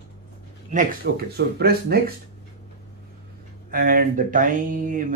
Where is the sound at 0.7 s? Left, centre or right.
Right.